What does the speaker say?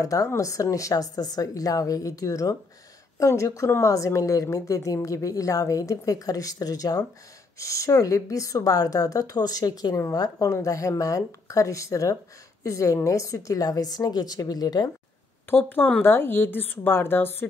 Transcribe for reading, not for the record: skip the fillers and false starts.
Bardağı mısır nişastası ilave ediyorum. Önce kuru malzemelerimi dediğim gibi ilave edip ve karıştıracağım. Şöyle bir su bardağı da toz şekerim var. Onu da hemen karıştırıp üzerine süt ilavesine geçebilirim. Toplamda 7 su bardağı süt.